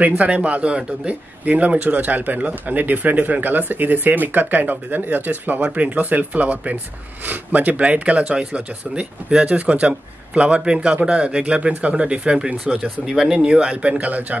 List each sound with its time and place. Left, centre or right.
0.0 s speech: right